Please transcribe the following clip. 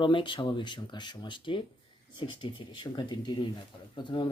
ক্রমিক স্বাভাবিক সংখ্যার সমষ্টি 63। সংখ্যা তিনটি নির্ণয় করো। প্রথমে আমরা